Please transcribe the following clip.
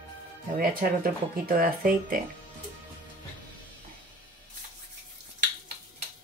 Le voy a echar otro poquito de aceite.